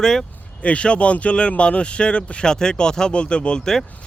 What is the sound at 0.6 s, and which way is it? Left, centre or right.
Speech, left.